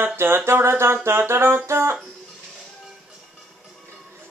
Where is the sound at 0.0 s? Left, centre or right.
Right.